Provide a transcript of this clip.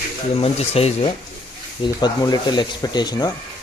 ఇది మంచి సైజు. ఇది 13 లీటర్ల ఎక్స్పెక్టేషను.